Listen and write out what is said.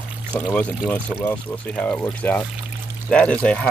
Something that wasn't doing so well, so we'll see how it works out. That is a